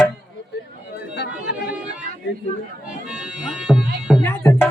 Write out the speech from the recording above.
என்ன?